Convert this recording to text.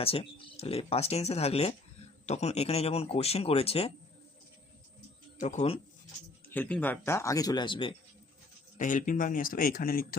আছে। তাহলে পাস্ট টেন্সে থাকলে তখন এখানে যখন কোশ্চেন করেছে, তখন হেল্পিং ভার্বটা আগে চলে আসবে। তাই হেল্পিং ভার্ব নিয়ে আসতে হবে, এখানে লিখতে।